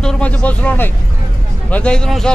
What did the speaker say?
గుంటూరు మధ్య బస్సులు ఉన్నాయి. ప్రతి 5 నిమిషాలు.